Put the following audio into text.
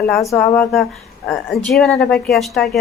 So ಆವಾಗ ಜೀವನದ ಬಗ್ಗೆ ಅಷ್ಟಾಗಿ.